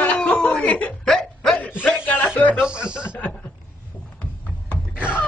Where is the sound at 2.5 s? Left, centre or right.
Centre.